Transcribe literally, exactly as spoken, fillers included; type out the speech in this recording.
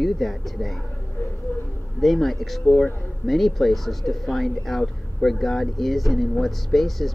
Do that today. They might explore many places to find out where God is and in what spaces.